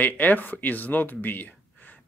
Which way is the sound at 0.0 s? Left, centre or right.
Left.